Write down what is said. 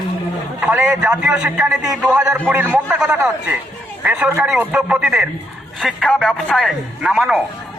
ফলে জাতীয় শিক্ষানীতি 2020-র মধ্যে কথাটা হচ্ছে বেসরকারি উদ্যোগপতিদের শিক্ষা ব্যবসায় নামানো।